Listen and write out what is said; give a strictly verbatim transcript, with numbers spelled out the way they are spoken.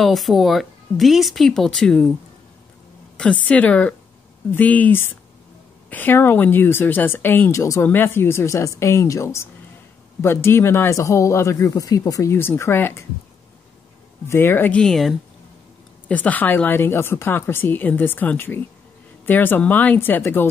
So for these people to consider these heroin users as angels or meth users as angels, but demonize a whole other group of people for using crack, there again is the highlighting of hypocrisy in this country. There's a mindset that goes